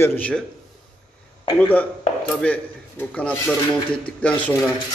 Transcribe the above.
Uyarıcı. Bunu da tabi bu kanatları monte ettikten sonra.